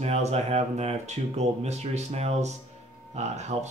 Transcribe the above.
Snails I have in there, I have two gold mystery snails. Helps.